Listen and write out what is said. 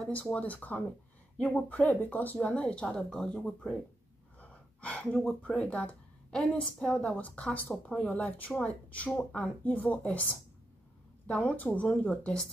This word is coming. You will pray because you are not a child of God. You will pray. You will pray that any spell that was cast upon your life through an evil S that want to ruin your destiny.